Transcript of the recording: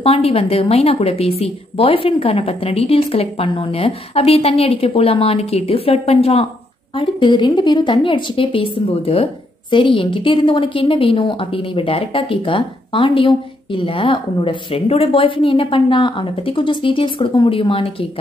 பாண்டி வந்து மைனா கூட பேசி பாய் ஃப்ரெண்ட்கான பத்தின டீட்டெயில்ஸ் கலெக்ட் பண்ணோன்னு அப்படியே தண்ணி அடிக்க போலாமான்னு கேட்டு ஃபிளர்ட் பண்றான். அடுத்து ரெண்டு பேரும் தண்ணி அடிச்சுட்டே பேசும்போது சரி என்கிட்ட இருந்து உனக்கு என்ன வேணும் அப்படின்னு இவ டைரக்டா கேட்க பாண்டியும் இல்ல உன்னோட ஃப்ரெண்டோட பாய் ஃப்ரெண்ட் என்ன பண்ணா அவனை பத்தி கொஞ்சம் டீட்டெயில்ஸ் கொடுக்க முடியுமான்னு கேட்க.